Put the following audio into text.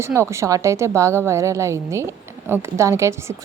ఒక షార్ట్ అయితే బాగా వైరల్ అయింది. దానికైతే 6.